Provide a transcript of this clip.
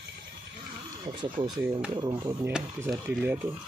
Eksekusi untuk rumputnya bisa dilihat tuh.